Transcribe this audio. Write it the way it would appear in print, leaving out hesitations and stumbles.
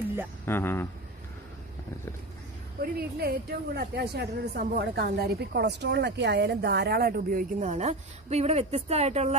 ഇല്ല. ഒരു വീട്ടിലെ ഏറ്റവും കൂടുതൽ അത്യാവശ്യമായിട്ടുള്ള ഒരു സംഭവമാണ് കാന്താരി. ഇപ്പൊ ഈ കൊളസ്ട്രോളിനൊക്കെ ആയാലും ധാരാളമായിട്ട് ഉപയോഗിക്കുന്നതാണ്. അപ്പൊ ഇവിടെ വ്യത്യസ്തമായിട്ടുള്ള